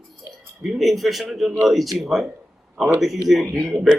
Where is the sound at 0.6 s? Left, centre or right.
Centre.